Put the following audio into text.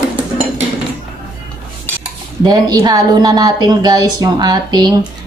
Then, ihalo na natin guys yung ating